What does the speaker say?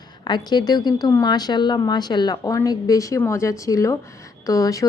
আর খেতেও কিন্তু মাশাল্লাহ মাশাল্লাহ অনেক বেশি মজা ছিল। তো।